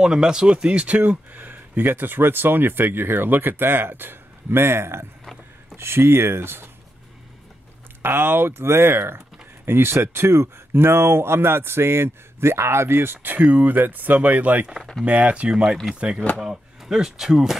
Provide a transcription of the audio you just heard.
Want to mess with these two? You got this Red Sonja figure here. Look at that. Man, she is out there. And you said two. No, I'm not saying the obvious two that somebody like Matthew might be thinking about. There's two.